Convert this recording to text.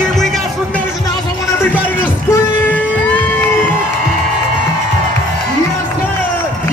We got some noise in the house. I want everybody to scream. Yes, sir.